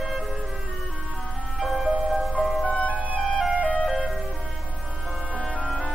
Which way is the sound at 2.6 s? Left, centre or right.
Left.